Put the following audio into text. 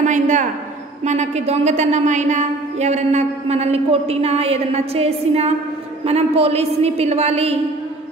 అర్థమైందా? మనకి దొంగతనమైనా, ఎవరన్నా మనల్ని కొట్టినా, ఏదన్నా చేసినా మనం పోలీస్ని పిలవాలి.